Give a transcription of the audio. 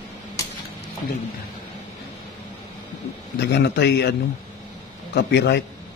Ganda. Daga na tayo ano, copyright.